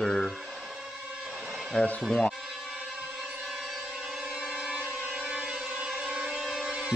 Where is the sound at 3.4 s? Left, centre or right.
Centre.